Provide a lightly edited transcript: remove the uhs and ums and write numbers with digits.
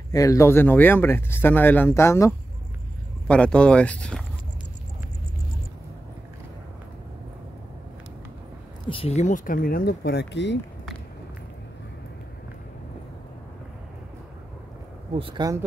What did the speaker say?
el 2 de noviembre. Se están adelantando para todo esto. Y seguimos caminando por aquí, buscando.